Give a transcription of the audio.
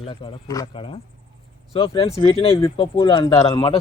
కాడ పూల కాడ. సో ఫ్రెండ్స్, వీటిని విప్ప పూలు అంటారు అనమాట.